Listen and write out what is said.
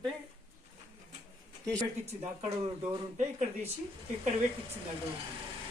తీసి పెట్టించింది. అక్కడ డోర్ ఉంటే ఇక్కడ తీసి ఇక్కడ పెట్టించింది ఆ డోర్.